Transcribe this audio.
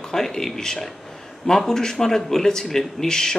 হয় এই বিষয়ে। মহাপুরুষ মহারাজ বলেছিলেন, নিঃস্ব।